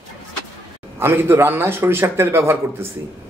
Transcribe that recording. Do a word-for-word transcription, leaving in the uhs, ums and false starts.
আমি কিন্তু রান্নায় সরিষার তেল ব্যবহার করতেছি।